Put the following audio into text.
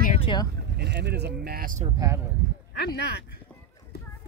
Here too. And Emmett is a master paddler. I'm not.